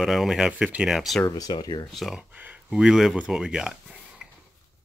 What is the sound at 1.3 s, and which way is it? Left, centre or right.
Speech, left.